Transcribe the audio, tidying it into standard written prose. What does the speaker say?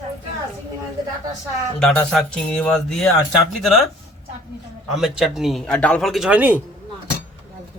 ডাঁটা শাক, চিংড়ি মাছ দিয়ে, আর চাটনি তো না, আমের চাটনি। আর ডাল ফাল কিছু হয়নি?